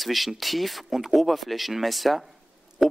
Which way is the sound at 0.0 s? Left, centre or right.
Centre.